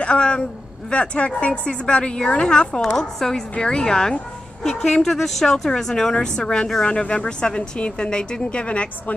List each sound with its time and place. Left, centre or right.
0.0 s a woman's voice: left